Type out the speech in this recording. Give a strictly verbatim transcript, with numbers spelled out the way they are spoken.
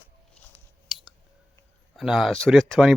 અને આ સૂર્યાસ્ત થવાની.